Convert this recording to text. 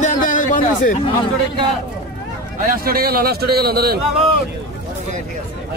800 টাকা, 800 টাকা, 800 টাকা ধরেন।